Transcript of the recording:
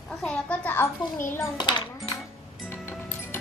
โอเคแล้วก็จะเอาพวกนี้ลงก่อนนะคะ